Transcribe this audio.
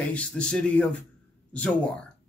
The city of Zoar.